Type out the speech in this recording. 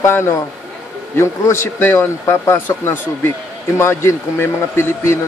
Paano, yung cruise ship na yon papasok ng Subic. Imagine kung may mga Pilipino.